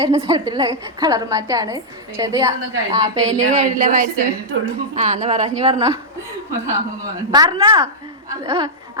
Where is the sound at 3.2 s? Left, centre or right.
Right.